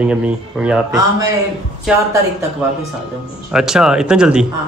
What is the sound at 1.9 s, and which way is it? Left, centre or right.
Speech, centre.